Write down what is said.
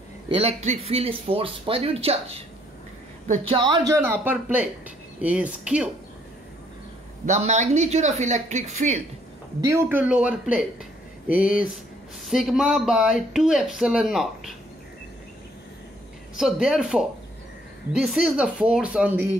Electric field is force per unit charge. The charge on upper plate is Q. The magnitude of electric field due to lower plate is sigma by 2 epsilon naught. So therefore, this is the force on the